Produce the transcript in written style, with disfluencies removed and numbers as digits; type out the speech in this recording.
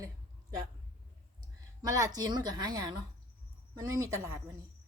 จะ มะระจีนมันก็หายากเนาะ มันไม่มีตลาดวันนี้